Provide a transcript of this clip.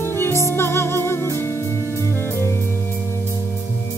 You smile.